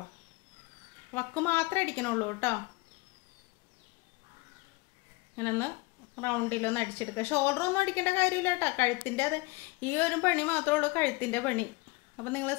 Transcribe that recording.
വക്ക് മാത്രമേ അടിക്കണുള്ളൂ കേട്ടോ. ഇങ്ങനെ ഒന്ന് റൗണ്ടിലൊന്ന് അടിച്ചെടുക്കുക. ഷോൾഡറൊന്നും അടിക്കേണ്ട കാര്യമില്ല കേട്ടോ. കഴുത്തിന്റെ അത് ഈ ഒരു പണി മാത്രമേ ഉള്ളൂ, കഴുത്തിന്റെ പണി. അപ്പം നിങ്ങൾ